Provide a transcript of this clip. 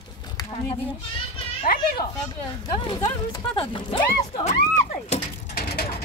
همین.